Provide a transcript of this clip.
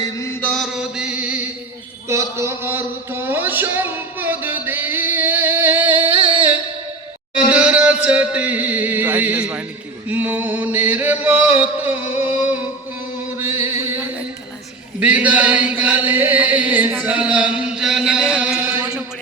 দরদি কত অর্থ সম্পদ দিয়ে মাদ্রাসাটি মনের মতো করে বিদায় কালে সালাম জানাই।